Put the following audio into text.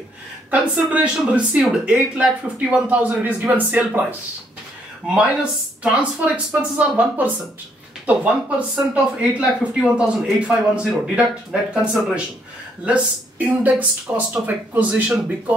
Consideration received 8,51,000, it is given sale price. Minus transfer expenses are 1%. So 1% of 8,51,000, 8510, deduct net consideration. Less indexed cost of acquisition because